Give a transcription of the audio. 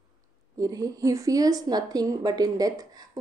ये रही, he fears nothing but in death.